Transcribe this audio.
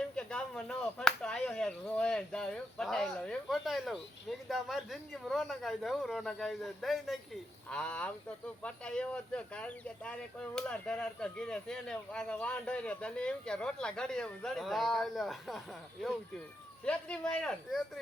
એમ કે ગામમાં નવો ફંટો આયો હે, રોહે જાવ એમ પટાઈ લઉં એમ. પટાઈ લઉં. મેં કીધું આ મારી જિંદગીમાં રોનક આવી જાય, હું રોનક આવી જાય, દઈ નાખી. હા, આમ તો તું પટાઈ એવો જ છો, કારણ કે તારે કોઈ ઉલાર ધરાર તો ઘીરે છે ને, પાછો વાંઢો રે, તને એમ કે રોટલા ઘડી એવું જડી જાય. હા, એટલે એવું થયું. છેતરી માર્યો ને. છેતરી.